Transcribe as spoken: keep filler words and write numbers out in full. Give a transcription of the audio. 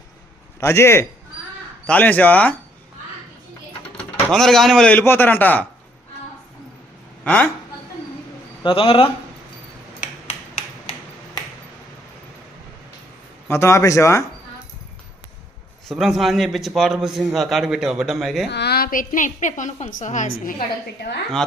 రాజీ, తాళం వేసావా? తొందరగా కానీ వాళ్ళు వెళ్ళిపోతారంట. ఆ? రా తొందరరా. మొత్తం ఆపేసావా? శుభ్రం స్నానం చేయించి పౌడర్ పూసి ఇంకా కాడికి పెట్టావా బుడ్డమ్మాయికి? పెట్టినా, ఇప్పుడే కొనుక్కుంది సుహాసిని. గడలు పెట్టావా? ఆ.